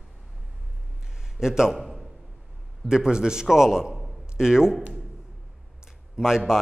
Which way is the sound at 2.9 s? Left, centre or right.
Centre.